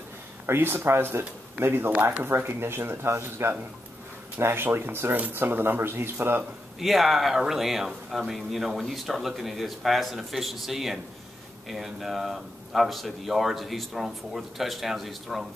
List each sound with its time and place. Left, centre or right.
0.5 s speech: right
6.8 s speech: centre